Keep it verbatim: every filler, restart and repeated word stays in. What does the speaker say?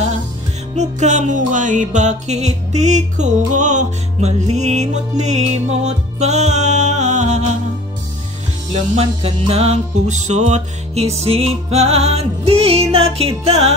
Mukha mo ay bakit di ko malimot-limot pa. Laman ka ng puso't isipan, di na kita.